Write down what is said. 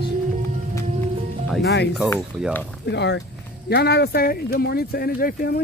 Icy cold for y'all. Look at Ari. Y'all not gonna say good morning to NJ family?